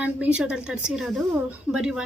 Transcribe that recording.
ನಾನು ಮೀಶೋದಲ್ಲಿ ತರಿಸಿರೋದು ಬರೀ.